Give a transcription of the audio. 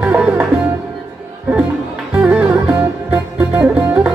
(no speech)